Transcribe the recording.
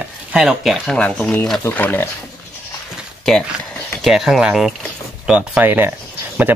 ให้เราแกะข้างหลังตรงนี้ครับทุกคนเนี่ย แกะข้างหลังหลอดไฟเนี่ย มันจะ